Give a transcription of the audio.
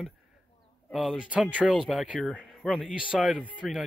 There's a ton of trails back here. We're on the east side of 390.